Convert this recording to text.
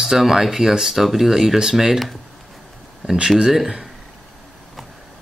Custom IPSW that you just made and choose it.